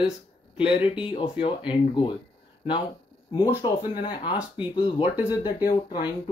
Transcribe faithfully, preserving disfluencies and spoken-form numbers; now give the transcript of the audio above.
Is clarity of your end goal. Now, most often when I ask people what is it that they are trying to